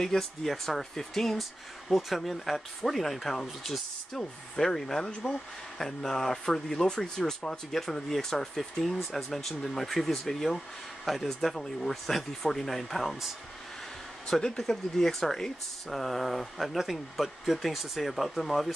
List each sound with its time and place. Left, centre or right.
0.0 s speech: centre
5.2 s speech: centre
5.8 s speech: centre
14.2 s speech: centre